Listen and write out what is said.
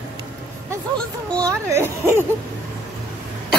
I saw some water.